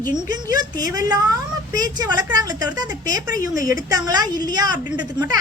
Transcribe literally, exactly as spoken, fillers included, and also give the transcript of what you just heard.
எங்கெங்கேயோ தேவையில்லாம பேச்சை வளர்க்குறாங்களே தவிர்த்து அந்த பேப்பரை இவங்க எடுத்தாங்களா இல்லையா அப்படின்றதுக்கு மட்டும்.